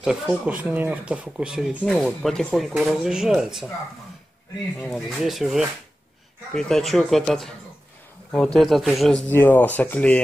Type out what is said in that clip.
Автофокус не автофокусирует. Ну вот, потихоньку разряжается. Вот здесь уже пятачок этот, вот этот уже сделался клеем.